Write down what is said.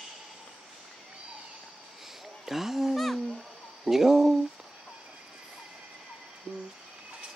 Done. You go.